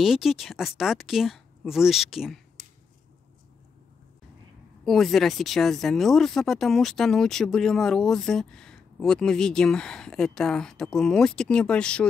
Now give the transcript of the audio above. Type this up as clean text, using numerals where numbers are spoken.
Метить остатки вышки. Озеро сейчас замерзло, потому что ночью были морозы. Вот мы видим, это такой мостик небольшой.